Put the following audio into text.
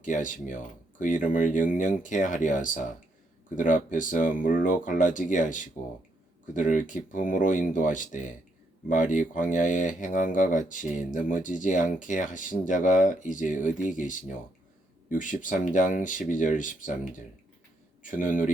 하시며 그 이름을 영영케 하려 하사 그들 앞에서 물로 갈라지게 하시고 그들을 기쁨으로 인도하시되 말이 광야에 행함과 같이 넘어지지 않게 하신 자가 이제 어디 계시뇨. 63장 12절 13절. 주는 우리